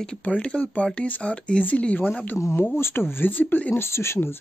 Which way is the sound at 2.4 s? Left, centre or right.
Left.